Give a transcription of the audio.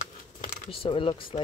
Just so it looks like.